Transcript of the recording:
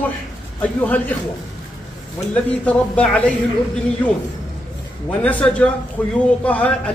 أيها الإخوة، والذي تربى عليه الأردنيون ونسج خيوطها.